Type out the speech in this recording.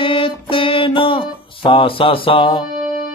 इतना सा सा सा।